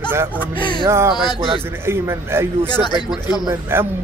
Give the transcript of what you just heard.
مع أمنية، غيكون عاوتاني ايمن مع يوسف، غيكون ايمن مع.